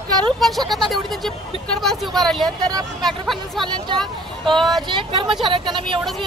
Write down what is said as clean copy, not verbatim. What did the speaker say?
करू पण शकत नाही, तेवढी त्यांची बिकट परिस्थिती उभा राहिली आहे. तर मायक्रो फायनान्सवाल्यांच्या जे कर्मचारी आहेत त्यांना मी एवढंच.